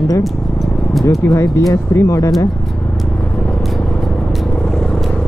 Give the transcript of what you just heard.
जो कि भाई BS3 model है।